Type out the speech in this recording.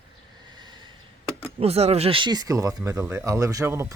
Ну, зараз вже 6 кВт ми дали, але вже воно.